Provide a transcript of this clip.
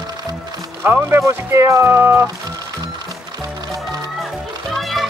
가운데 보실게요.